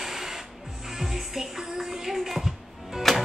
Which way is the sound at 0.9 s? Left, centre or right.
Centre.